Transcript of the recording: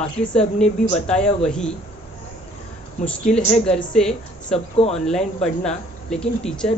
बाकी सब ने भी बताया वही, मुश्किल है घर से सबको ऑनलाइन पढ़ना, लेकिन टीचर।